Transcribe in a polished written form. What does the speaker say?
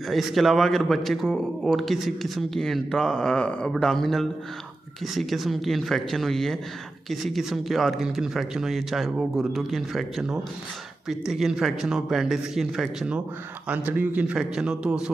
इसके अलावा अगर बच्चे को और किसी किस्म की इंट्रा एब्डोमिनल किसी किस्म की इन्फेक्शन हुई है, किसी किस्म के आर्गन की इन्फेक्शन हुई है, चाहे वो गुर्दों की इन्फेक्शन हो, पित्ते की इन्फेक्शन हो, अपेंडिक्स की इन्फेक्शन हो, अंतड़ियों की इन्फेक्शन हो, तो उस।